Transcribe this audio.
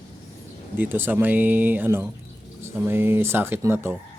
Dito sa may ano, sa may socket na to.